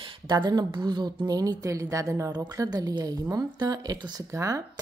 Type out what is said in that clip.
Дадена блуза от нейните или дадена рокля, дали я имам. Та ето сега.